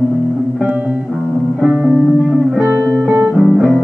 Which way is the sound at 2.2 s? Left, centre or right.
Centre.